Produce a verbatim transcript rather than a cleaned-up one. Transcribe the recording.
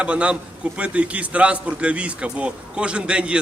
Нам купити якийсь транспорт для війська, бо кожен день є.